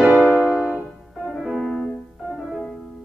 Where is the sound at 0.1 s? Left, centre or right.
Left.